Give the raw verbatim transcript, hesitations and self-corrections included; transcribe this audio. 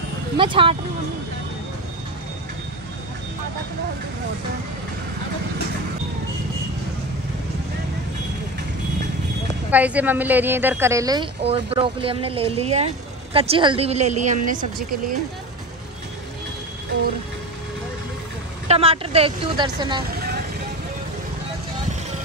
मैं छांट रही हूँ मम्मी। आधा किलो हल्दी बहुत है। गाइस ये मम्मी ले रही है इधर करेले और ब्रोकली हमने ले ली है, कच्ची हल्दी भी ले ली है हमने सब्जी के लिए। और टमाटर देखती हूँ उधर से मैं।